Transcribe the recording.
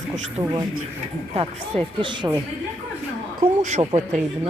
Скуштувати. Так, все, пішли. Кому що потрібно?